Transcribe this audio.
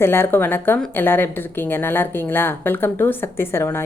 எல்லாருக்கும் வணக்கம். எல்லோரும் எப்படி இருக்கீங்க? நல்லா இருக்கீங்களா? Welcome to Sakthi Saravana.